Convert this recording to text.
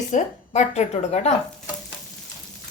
Butter ഇട്ട് കൊടുക്കാം കേട്ടോ.